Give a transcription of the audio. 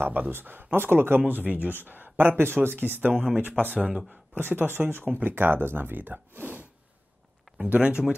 Sábados, nós colocamos vídeos para pessoas que estão realmente passando por situações complicadas na vida. Durante muito